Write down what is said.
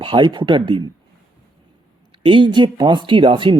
ভাইফোঁটার দিন। এই যে পাঁচটি রাশির।